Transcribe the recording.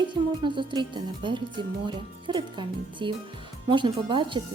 Можна зустріти на березі моря, серед камінців. Можна побачити.